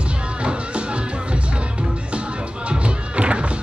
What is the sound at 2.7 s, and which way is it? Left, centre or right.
Music, right.